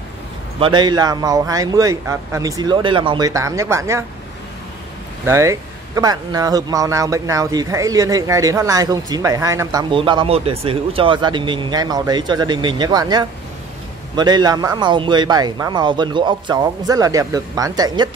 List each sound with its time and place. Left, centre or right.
0.6 s a man's voice: centre
5.2 s a man's voice: centre